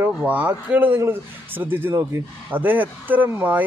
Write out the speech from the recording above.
വാക്കുകൾ നിങ്ങൾ ശ്രദ്ധിച്ച് നോക്കി. അദ്ദേഹം എത്ര.